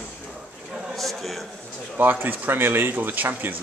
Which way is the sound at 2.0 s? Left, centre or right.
Right.